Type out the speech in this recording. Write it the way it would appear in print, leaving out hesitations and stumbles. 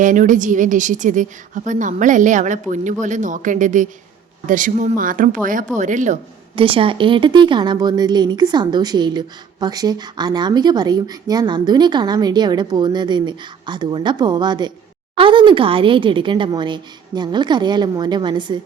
എന്നോട് ജീവൻ രക്ഷിച്ചത്. അപ്പം നമ്മളല്ലേ അവളെ പൊന്നുപോലെ നോക്കേണ്ടത്. ആദർശമോൻ മാത്രം പോയാൽ പോരല്ലോ. മുത്തശ്ശ, ഏട്ടത്തെ കാണാൻ പോകുന്നതിൽ എനിക്ക് സന്തോഷമായില്ലോ. പക്ഷേ അനാമിക പറയും ഞാൻ നന്ദുവിനെ കാണാൻ വേണ്ടി അവിടെ പോകുന്നതെന്ന്. അതുകൊണ്ടാ പോവാതെ. അതൊന്നും കാര്യമായിട്ട് എടുക്കണ്ട മോനെ, ഞങ്ങൾക്കറിയാലോ മോന്റെ മനസ്സ്.